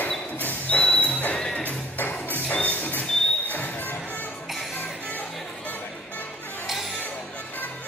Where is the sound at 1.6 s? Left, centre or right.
Left.